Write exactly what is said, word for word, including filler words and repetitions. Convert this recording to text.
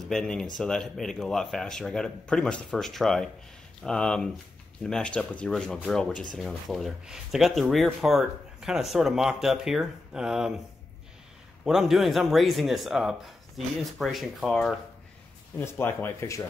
Bending, and so that made it go a lot faster. I got it pretty much the first try. Um, and it matched up with the original grill, which is sitting on the floor there. So I got the rear part kind of sort of mocked up here. Um, what I'm doing is I'm raising this up. The inspiration car in this black and white picture.